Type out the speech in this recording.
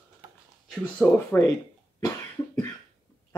She was so afraid.